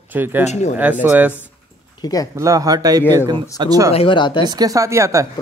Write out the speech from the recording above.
ठीक है, कुछ नहीं होने वाला SOS, ठीक है, मतलब हर टाइप के स्क्रू ड्राइवर आता है, इसके साथ ही आता है।